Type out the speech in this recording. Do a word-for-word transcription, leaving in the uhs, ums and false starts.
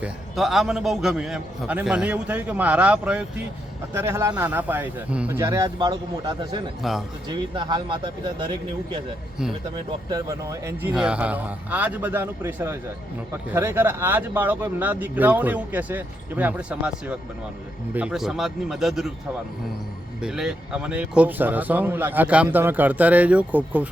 તો આ મને બહુ ગમ્યું એમ. અને Okay. મને એવું થયું કે મારા આ પ્રયોગથી અત્યારે હાલ આ નાના પાયે છે, હમ, પણ જ્યારે આજ બાળકો મોટા થશે ને, હા તો જેવી રીતના હાલ માતા પિતા દરેકને એવું કહે છે કે ભાઈ તમે ડોક્ટર બનો, એન્જિનિયર હા, હા, હા. બનો, આ જ બધાનું પ્રેશર હોય છે. પણ Okay. ખરેખર આ જ બાળકો એમના દીકરાઓને બિલકુલ. એવું કહેશે કે ભાઈ આપણે સમાજ સેવક બનવાનું છે, આપણે બિલકુલ. સમાજની મદદરૂપ થવાનું છે. હમ, બિલકુલ. એટલે આ મને બહુ ખૂબ સરસ હો. આ મહત્વનું લાગ્યું છે. કામ તમે કરતા રહેજો. ખૂબ ખૂબ.